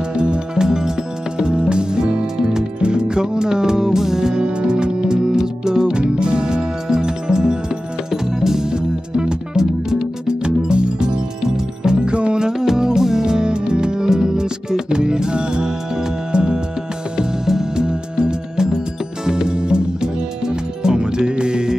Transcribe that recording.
Kona winds blowing by. Kona winds get me high. On my day.